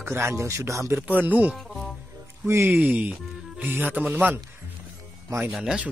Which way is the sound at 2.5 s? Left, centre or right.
Right.